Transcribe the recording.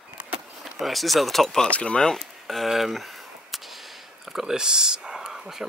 Alright, so this is how the top part's going to mount. I've got this, I can't